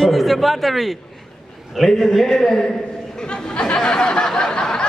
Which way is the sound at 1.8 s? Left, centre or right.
Centre.